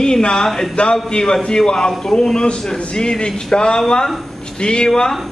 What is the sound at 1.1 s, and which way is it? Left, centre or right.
A man's voice, centre.